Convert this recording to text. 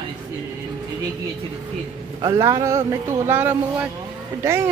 And they get to the city. A lot of them, they threw a lot of them away. Well, damn.